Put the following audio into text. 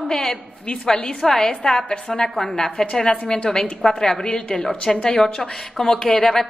Me visualizo a esta persona con la fecha de nacimiento 24 de abril del 88, como que de